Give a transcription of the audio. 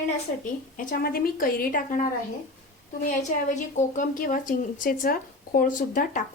करण्यासाठी याच्यामध्ये मी कैरी टाकणार आहे. तुम्ही याच्याऐवजी कोकम किंवा चिंचेचं खोळसुद्धा टाकू.